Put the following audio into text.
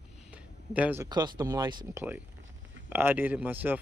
There's a custom license plate. I did it myself.